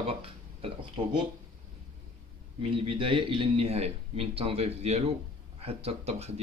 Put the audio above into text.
طبق الأخطبوط من البداية إلى النهاية، من التنظيف ديالو حتى الطبخ.